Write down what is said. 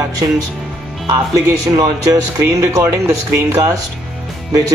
Actions, application launcher, screen recording, the screencast, which